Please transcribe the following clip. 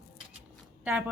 তারপর।